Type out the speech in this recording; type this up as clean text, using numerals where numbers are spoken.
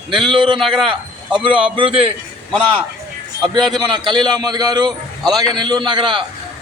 నెల్లూరు నగర అభివృద్ధి మన అభ్యర్థి మన ఖలీల్ అహ్మద్ గారు, అలాగే నెల్లూరు నగర